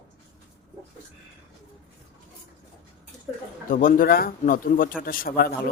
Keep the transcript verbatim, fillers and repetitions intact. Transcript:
তো বন্ধুরা, নতুন বছরটা সবার ভালো।